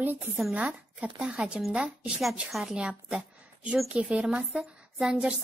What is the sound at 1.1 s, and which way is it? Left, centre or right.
Speech, centre.